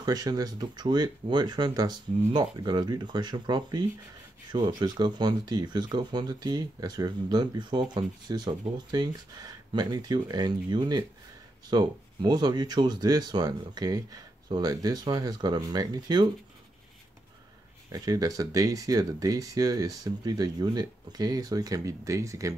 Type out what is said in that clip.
Question, let's look through it. Which one does not, you gotta read the question properly, show a physical quantity. Physical quantity, as we have learned before, consists of both things, magnitude and unit. So most of you chose this one, okay? So like this one has got a magnitude. Actually, there's a days here. The days here is simply the unit, okay? So it can be days, it can